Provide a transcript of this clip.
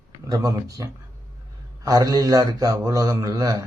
ரொம்ப முக்கியம். அருள் இல்லாருக்கு அவ்வுலகம் இல்லை.